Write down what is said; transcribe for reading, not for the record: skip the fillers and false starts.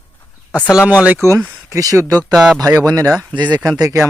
আসসালামু আলাইকুম কৃষি উদ্যোক্তা ভাই বোনেরা, যে যেখান থেকে।